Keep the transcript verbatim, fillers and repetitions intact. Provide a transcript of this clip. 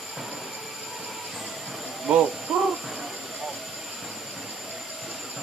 Bo.